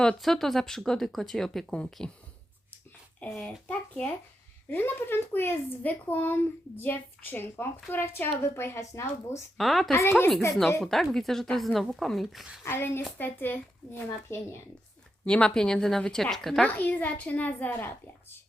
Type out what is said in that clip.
To co to za przygody kociej opiekunki? Takie, że na początku jest zwykłą dziewczynką, która chciałaby pojechać na obóz. A, to jest Ale komiks znowu, tak? Widzę, że to jest znowu komiks. Ale niestety nie ma pieniędzy. Nie ma pieniędzy na wycieczkę, tak? No i zaczyna zarabiać.